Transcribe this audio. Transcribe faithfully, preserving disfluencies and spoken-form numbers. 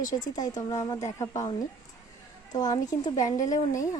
এসেছি, তাই তোমরা আমার দেখা পাওনি। তো আমি কিন্তু ব্যান্ডেলেও নেই।